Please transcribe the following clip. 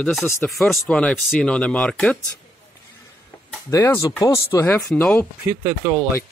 This is the first one I've seen on the market. They are supposed to have no pit at all. I